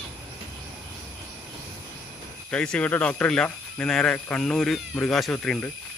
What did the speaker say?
Guys, ഇവിടെ ഡോക്ടറില്ല. ഇനി നേരെ കണ്ണൂർ മൃഗാശുപത്രി ഉണ്ട്.